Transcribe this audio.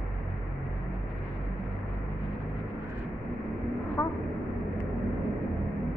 Huh.